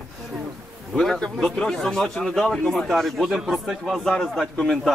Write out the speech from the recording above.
Ви до 3 часов ночі не дали коментарі, будемо просити вас зараз дати коментар.